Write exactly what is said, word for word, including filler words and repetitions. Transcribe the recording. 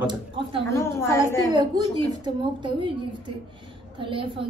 Qoftan Xanuun waaye. Falastiin way ku jiiftay, moogta, way jiiftay taleefon.